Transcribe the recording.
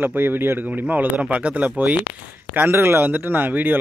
போய் வீடியோ எடுக்க முடியுமோ அவ்வளோ தூரம் பக்கத்தில் போய் கன்றுகளை வந்துட்டு நான் வீடியோ.